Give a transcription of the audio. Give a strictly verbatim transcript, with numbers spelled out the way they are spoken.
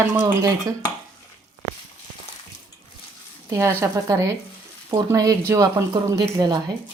मळून घ्यायचं. ते अशा प्रकारे पूर्ण एक जीव आपण करून घेतलेला आहे.